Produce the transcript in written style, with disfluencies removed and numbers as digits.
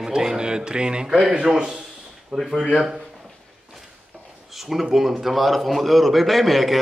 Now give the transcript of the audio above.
Meteen training. Kijk eens jongens, wat ik voor jullie heb. Schoenenbonnen ten waarde van €100. Ben je blij mee, hè?